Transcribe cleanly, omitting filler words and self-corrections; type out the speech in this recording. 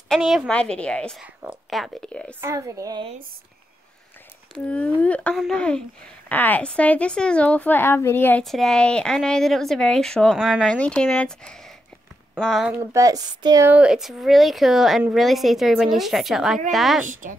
Any of my videos. Well, our videos. Our videos. Ooh, oh no. Alright, so this is all for our video today. I know that it was a very short one, only 2 minutes long, but still, it's really cool and really see-through when you stretch it like that.